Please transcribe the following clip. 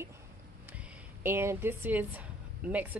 And this is Mexico.